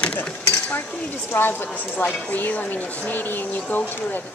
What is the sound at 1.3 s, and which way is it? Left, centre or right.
A woman's voice, left.